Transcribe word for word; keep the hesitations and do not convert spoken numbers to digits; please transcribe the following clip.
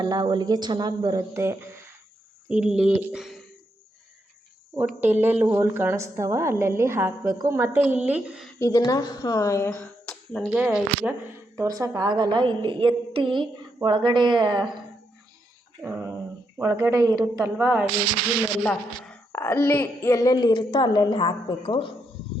ಹೊಲಿಗೆ ಚೆನ್ನಾಗಿ ಬರುತ್ತೆ. ಇಲ್ಲಿ ಒಟ್ಟು ಎಲ್ಲೆಲ್ಲಿ ಹೋಲ್ ಕಾಣಿಸ್ತಾವ ಅಲ್ಲಲ್ಲಿ ಹಾಕಬೇಕು. ಮತ್ತು ಇಲ್ಲಿ ಇದನ್ನು ನನಗೆ ಈಗ ತೋರ್ಸೋಕ್ಕಾಗಲ್ಲ. ಇಲ್ಲಿ ಎತ್ತಿ ಒಳಗಡೆ ಒಳಗಡೆ ಇರುತ್ತಲ್ವ ಎಂಜಿನೆಲ್ಲ, ಅಲ್ಲಿ ಎಲ್ಲೆಲ್ಲಿ ಇರುತ್ತೋ ಅಲ್ಲಲ್ಲಿ ಹಾಕಬೇಕು.